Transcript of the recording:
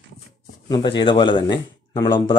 മുമ്പ് ചെയ്ത പോലെ തന്നെ നമ്മൾ 9.